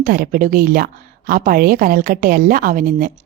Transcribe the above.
തരപ്പെടുകയില്ല. ആ പഴയ കനൽക്കട്ടയല്ല അവനിന്ന്.